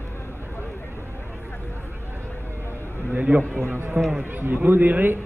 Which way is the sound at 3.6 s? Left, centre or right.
Right.